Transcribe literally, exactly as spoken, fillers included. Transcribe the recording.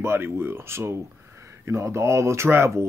Anybody will. So, you know, the, all the travel.